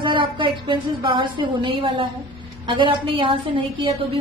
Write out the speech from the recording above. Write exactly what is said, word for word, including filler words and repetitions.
आपका एक्सपेंसेस बाहर से होने ही वाला है। अगर आपने यहाँ से नहीं किया तो भी।